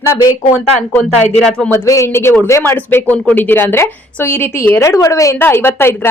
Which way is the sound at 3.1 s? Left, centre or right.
Left.